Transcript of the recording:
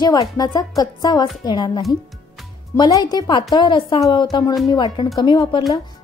वाटणाचा कच्चा वास येणार नाही. मला इथे पातळ रस्सा हवा होता म्हणून मी वाटण कमी वापरलं.